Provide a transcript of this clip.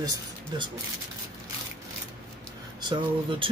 This one. So the two.